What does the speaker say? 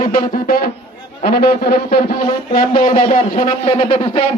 পরিচিত আমাদের পরিচিত রামদয়াল বাজার স্বনামধন্য প্রতিষ্ঠান।